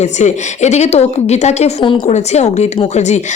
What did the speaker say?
এদিকে তো গীতাকে ফোন করেছে অগ্নিত মুখার্জি।